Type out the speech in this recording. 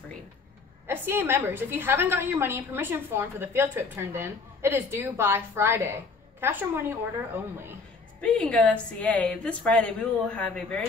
Free. FCA members, if you haven't gotten your money and permission form for the field trip turned in, it is due by Friday. Cash or money order only. Speaking of FCA, this Friday we will have a very